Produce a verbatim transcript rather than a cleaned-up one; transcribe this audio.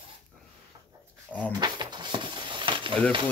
Um, I definitely.